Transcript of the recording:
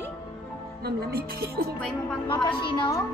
Ma'am, lamig. Bay mo pang Mapashino?